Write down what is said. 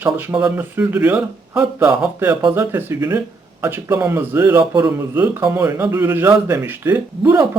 Çalışmalarını sürdürüyor. Hatta haftaya pazartesi günü açıklamamızı, raporumuzu kamuoyuna duyuracağız demişti. Bu rapor